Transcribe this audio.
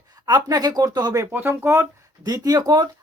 আপনাকে করতে হবে প্রথম কোট, দ্বিতীয় কোট।